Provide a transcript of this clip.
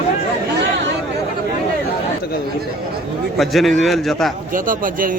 18,000 జత. జత 18.